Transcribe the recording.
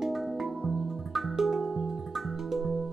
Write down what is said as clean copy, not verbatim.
(no speech)